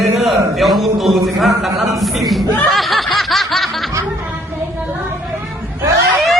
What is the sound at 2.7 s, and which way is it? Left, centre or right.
Snicker, centre.